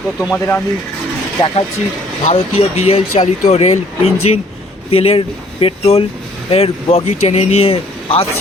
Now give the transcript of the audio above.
তো তোমাদের আমি দেখাচ্ছি ভারতীয় ডিজেল চালিত রেল ইঞ্জিন তেলের পেট্রোল এর বগি টেনে নিয়ে আসছে।